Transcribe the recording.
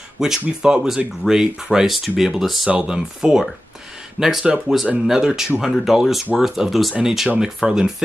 which we thought was a great price to be able to sell them for. Next up was another $200 worth of those NHL McFarlane.